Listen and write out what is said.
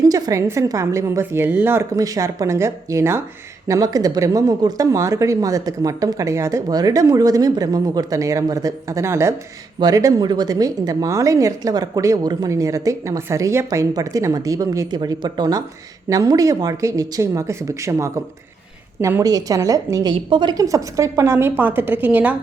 முடிஞ்ச friends and family members எல்லாருக்குமே share பண்ணுங்கள். ஏன்னா நமக்கு இந்த பிரம்ம முகூர்த்தம் மார்கழி மாதத்துக்கு மட்டும் கிடையாது, வருடம் முழுவதுமே பிரம்ம முகூர்த்த நேரம் வருது. அதனால் வருடம் முழுவதுமே இந்த மாலை நேரத்தில் வரக்கூடிய ஒரு மணி நேரத்தை நம்ம சரியாக பயன்படுத்தி நம்ம தீபம் ஏற்றி வழிபட்டோன்னா நம்முடைய வாழ்க்கை நிச்சயமாக சுபிக்ஷமாகும். நம்முடைய சேனலை நீங்கள் இப்போ வரைக்கும் சப்ஸ்கிரைப் பண்ணாமே பார்த்துட்ருக்கீங்கன்னா